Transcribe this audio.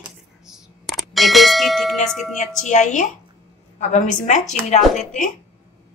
देखो इसकी थिकनेस कितनी अच्छी आई है। अब हम इसमें चीनी डाल देते हैं।